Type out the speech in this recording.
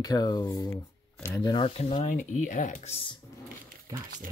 And an Arcanine EX. Gosh, they